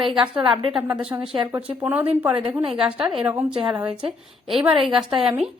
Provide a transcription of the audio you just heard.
এই গাছটার আপডেট আপনাদের সঙ্গে শেয়ার করছি। 15 দিন পরে দেখুন এই গাছটার এরকম চেহারা হয়েছে। এইবার এই গাছটায় আমি